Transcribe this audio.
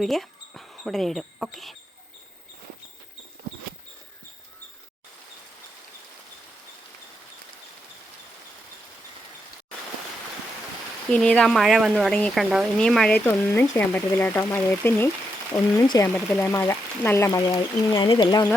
Video ഉടനെ ഇടും. Okay. ഇനി ഇതാ മഴ വന്ന് തുടങ്ങിക്കണ്ടോ. ഇനി മഴയത്തൊന്നും ചെയ്യാൻ പറ്റത്തില്ല കേട്ടോ. മഴയത്ത് ഇനി ഒന്നും ചെയ്യാൻ പറ്റത്തില്ല. മഴ നല്ല മഴയായി. ഇനി ഞാനിതെല്ലാം ഒന്ന്